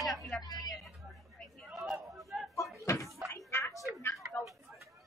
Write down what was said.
We have to take it in the morning. I can't do it. I'm actually not going.